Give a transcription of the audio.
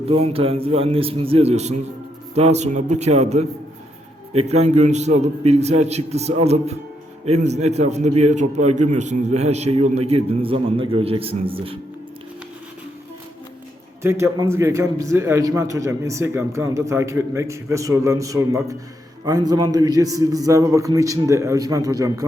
Doğum tarihinizi ve anne isminizi yazıyorsunuz. Daha sonra bu kağıdı ekran görüntüsü alıp bilgisayar çıktısı alıp evinizin etrafında bir yere toprağa gömüyorsunuz ve her şey yoluna girdiğiniz zamanla göreceksinizdir. Tek yapmanız gereken bizi Ercüment Hocam Instagram kanalında takip etmek ve sorularını sormak. Aynı zamanda ücretsiz yıldızname bakımı için de Ercüment Hocam